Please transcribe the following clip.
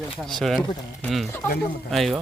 చూడండి. అయ్యో.